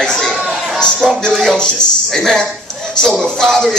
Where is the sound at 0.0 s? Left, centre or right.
Centre.